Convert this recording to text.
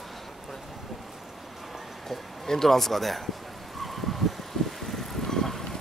エントランスがね。